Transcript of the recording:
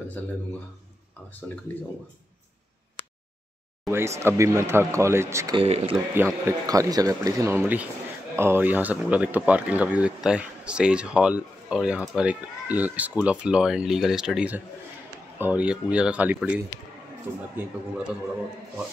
चलने दूंगा, आज तो निकल ही जाऊँगा। गाइस अभी मैं था कॉलेज के, मतलब यहाँ पर एक खाली जगह पड़ी थी नॉर्मली, और यहाँ से पूरा देखते तो पार्किंग का व्यू दिखता है, सेज हॉल, और यहाँ पर एक school of law and legal studies है, और ये पूरी जगह खाली पड़ी थी, तो मैं भी यहीं पर घूम रहा था थोड़ा बहुत। और।